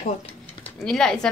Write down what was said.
لا إذا.